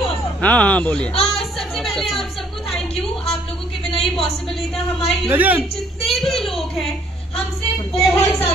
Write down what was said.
हाँ, बोलिए। सबसे पहले आप सबको thank you. आप लोगों के बिना ये पॉसिबल नहीं था। हमारे यूनिट के जितने भी लोग हैं, हमसे बहुत ज्यादा।